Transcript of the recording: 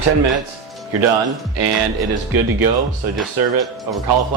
10 minutes, you're done, and it is good to go. So just serve it over cauliflower.